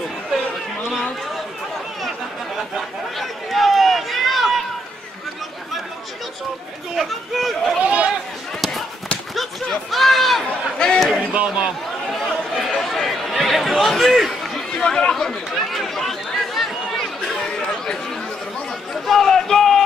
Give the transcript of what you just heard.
Die bal, man.